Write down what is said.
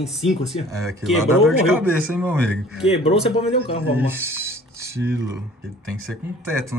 Em 5 assim, ó. É, aquilo lá dá dor de cabeça, hein, meu amigo? Quebrou, você pode vender um carro, vamos. Estilo. Ele tem que ser com teto, né?